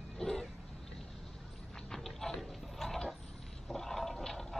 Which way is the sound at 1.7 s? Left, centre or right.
Centre.